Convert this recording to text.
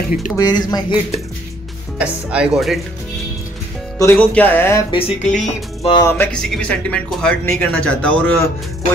Hit, where is my hit? Yes, I got it. तो देखो क्या है, बेसिकली मैं किसी की भी सेंटिमेंट को हर्ट नहीं करना चाहता और कोई।